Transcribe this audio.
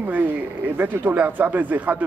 הבאתי אותו להרצאה באיזה אחד.